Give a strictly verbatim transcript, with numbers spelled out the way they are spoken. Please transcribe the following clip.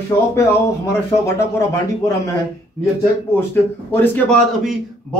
Shop पे आओ, हमारा शॉप वटापोरा बांडीपोरा में है, near check post. और इसके बाद अभी।